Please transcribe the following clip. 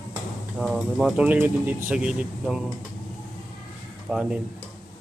May mga tornilyo din dito sa gilid ng panel.